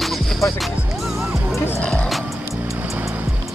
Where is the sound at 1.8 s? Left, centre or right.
Centre.